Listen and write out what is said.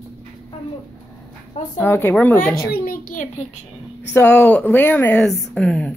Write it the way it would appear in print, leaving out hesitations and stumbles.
Also, Okay, we're moving here. Actually making a picture. So Liam is.